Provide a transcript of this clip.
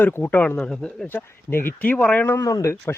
ഒരു കൂട്ടമാണെന്നാണ്. വെച്ചാൽ നെഗറ്റീവ് പറയണമെന്നുണ്ട്, പക്ഷെ.